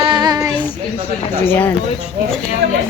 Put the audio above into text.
Ayan.